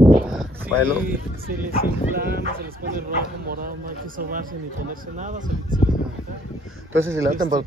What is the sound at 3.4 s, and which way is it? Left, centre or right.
Speech, right.